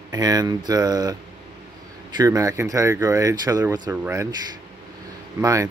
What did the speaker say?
and Drew McIntyre go at each other with a wrench. My